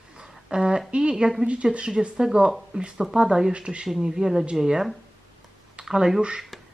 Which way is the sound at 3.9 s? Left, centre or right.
Centre.